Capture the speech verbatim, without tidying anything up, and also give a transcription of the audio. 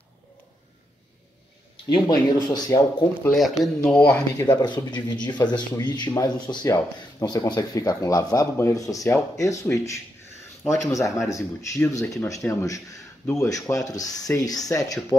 E um banheiro social completo, enorme, que dá para subdividir, fazer suíte mais um social. Então você consegue ficar com lavabo, banheiro social e suíte. Ótimos armários embutidos. Aqui nós temos duas, quatro, seis, sete portas.